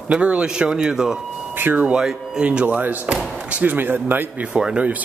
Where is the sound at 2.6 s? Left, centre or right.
Right.